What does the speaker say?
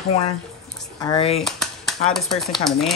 Capricorn. All right. How this person coming in?